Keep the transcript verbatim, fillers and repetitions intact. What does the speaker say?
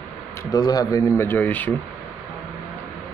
It doesn't have any major issue.